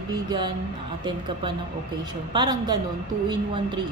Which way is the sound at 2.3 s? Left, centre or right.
Centre.